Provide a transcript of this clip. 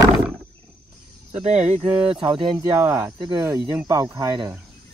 这边有一颗朝天椒啊，这个已经爆开了。